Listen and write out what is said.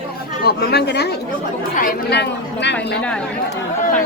ออกมามั่งก็ได้ สงสัยมันนั่ง ไปไม่ได้ไป